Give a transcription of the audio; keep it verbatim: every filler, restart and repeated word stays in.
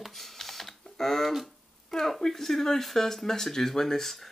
Um, now we can see the very first messages when this.